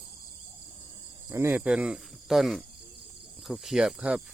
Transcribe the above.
อันนี้เป็นต้น ข้าวเขียบครับ